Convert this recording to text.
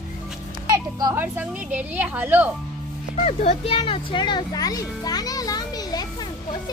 શેઠ કહળ સંઘની ડેલીએ હાલો. ધોતિયાનો છેડો ઝાલી, કાને લાંબી લેખણ ખોસી.